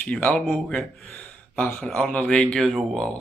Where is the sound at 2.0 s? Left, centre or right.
Left.